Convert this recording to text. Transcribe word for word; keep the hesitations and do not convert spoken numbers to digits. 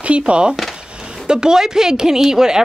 People. The boy pig can eat whatever.